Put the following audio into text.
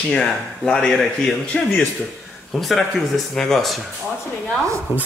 Tinha lareira aqui, eu não tinha visto. Como será que usa esse negócio? Ó, que legal.